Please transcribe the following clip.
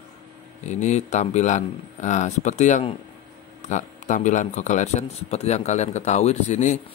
Ini tampilan, nah, seperti yang tampilan Google AdSense seperti yang kalian ketahui di sini.